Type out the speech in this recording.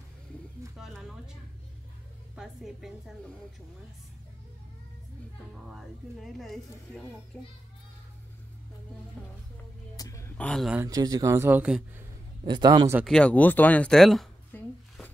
Toda la noche pasé pensando mucho más. Si tomaba de una vez la decisión o qué. A la chuchica, solo que estábamos aquí a gusto, doña Estela. Sí.